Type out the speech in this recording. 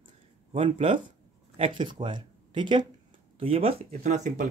1 plus x square, ठीक है। तो ये बस इतना सिंपल।